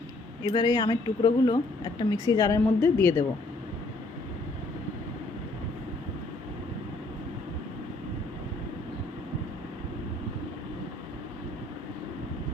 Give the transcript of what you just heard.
এবার এই আমের টুকরোগুলো একটা মিক্সি জারের মধ্যে দিয়ে দেব।